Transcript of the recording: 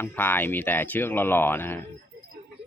พายมีแต่เชือกหล่อๆนะฮะ